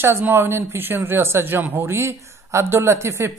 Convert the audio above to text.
از معاونین پیشین ریاست جمهوری عبداللطیف.